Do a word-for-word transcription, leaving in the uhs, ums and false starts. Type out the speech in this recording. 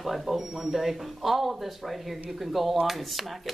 By boat one day. All of this right here, you can go along and smack it.